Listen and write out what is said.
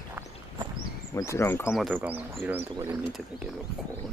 もちろんカモとかもいろんなとこで見てたけど、こ